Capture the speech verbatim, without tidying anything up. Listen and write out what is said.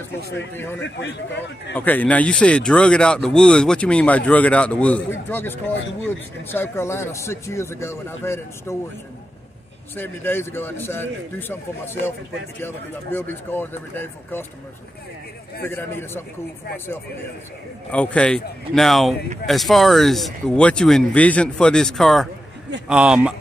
This little fourteen hundred, put it in the car. Okay, now you said drug it out the woods. What you mean by drug it out the woods? We drug this car out the woods in South Carolina six years ago, and I've had it in storage. And seventy days ago, I decided to do something for myself and put it together because I build these cars every day for customers. And figured I needed something cool for myself again. So. Okay, now as far as what you envisioned for this car, um,